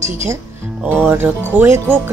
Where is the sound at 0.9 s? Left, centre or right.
Right.